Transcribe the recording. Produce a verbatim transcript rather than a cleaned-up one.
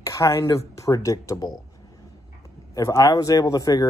Kind of predictable. If I was able to figure